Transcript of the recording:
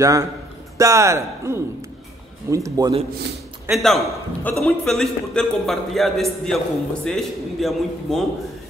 Jantar. Muito bom, né? Então, eu estou muito feliz por ter compartilhado esse dia com vocês. Um dia muito bom.